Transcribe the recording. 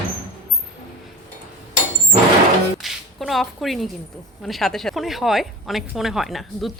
কোনো অফ করিনি কিন্তু, মানে সাথে সাথে ফোনে হয়, অনেক ফোনে হয় না। দুধ।